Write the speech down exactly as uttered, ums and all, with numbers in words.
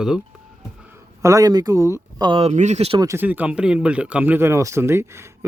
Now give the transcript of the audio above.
అలాగే మీకు music system వచ్చేసి ఇది కంపెనీ ఇన్బిల్ట్, కంపెనీతోనే వస్తుంది.